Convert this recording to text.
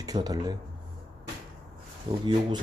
지켜달래요. 여기 요구.